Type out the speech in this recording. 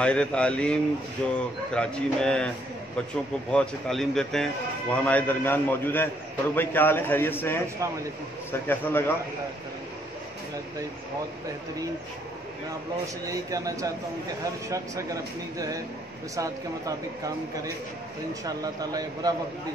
माहिर तालीम जो कराची में बच्चों को बहुत अच्छी तालीम देते हैं, वो हमारे दरमियान मौजूद हैं। फ़ारूक भाई, क्या हाल है, खैरियत से हैं? अस्सलाम वालेकुम। सर, कैसा लगा? भाई बहुत बेहतरीन। मैं आप लोगों से यही कहना चाहता हूँ कि हर शख्स अगर अपनी जो है बिसात के मुताबिक काम करे तो इंशाअल्लाह ताला ये बुरा वक्त भी।